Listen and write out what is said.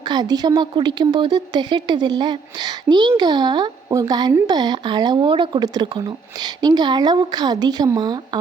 அதிகமாக குடிக்கும்போது திகட்டுதில்ல. நீங்கள் உங்கள் அன்பை அளவோடு கொடுத்துருக்கணும். நீங்கள் அளவுக்கு அதிகமாக.